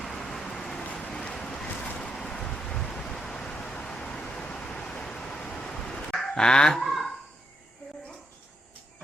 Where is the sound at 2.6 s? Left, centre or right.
Centre.